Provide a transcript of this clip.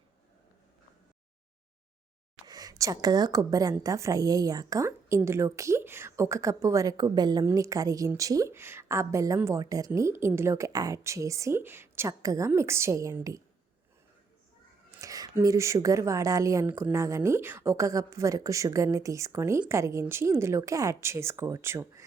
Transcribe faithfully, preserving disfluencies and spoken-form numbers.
చక్కగా కొబ్బరి అంతా ఫ్రై అయ్యాక ఇందులోకి ఒక కప్పు వరకు బెల్లంని కరిగించి ఆ బెల్లం వాటర్ని ఇందులోకి యాడ్ చేసి చక్కగా మిక్స్ చేయండి. మీరు షుగర్ వాడాలి అనుకున్నా కానీ ఒక కప్పు వరకు షుగర్ని తీసుకొని కరిగించి ఇందులోకి యాడ్ చేసుకోవచ్చు.